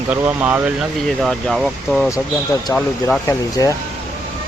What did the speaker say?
કરવામાં આવેલ નથી, તો આજ આવક તો સદંતર ચાલુ જ રાખેલી છે.